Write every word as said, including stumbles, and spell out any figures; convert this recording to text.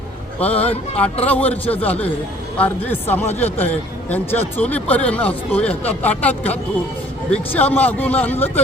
पण अठरा वर्ष झाले पारधी समाजात आहे, यांच्या चोलीपर्यंत असतो, एका ताटात खातो, भिक्षा मागून आणलं तर.